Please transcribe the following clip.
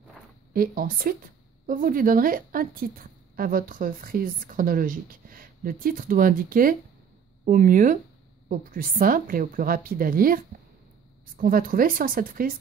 Et ensuite, vous lui donnerez un titre à votre frise chronologique. Le titre doit indiquer au mieux, au plus simple et au plus rapide à lire, ce qu'on va trouver sur cette frise.